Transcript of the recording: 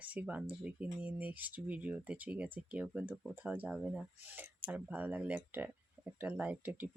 বান্ধবীকে নিয়ে নেক্সট ভিডিওতে, ঠিক আছে? কেউ কিন্তু কোথাও যাবে না। আর ভালো লাগলে একটা একটা লাইকটা টিপে।